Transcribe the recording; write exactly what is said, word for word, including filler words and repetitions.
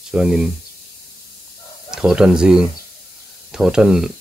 Chuanin thawhtan zing thawhtan.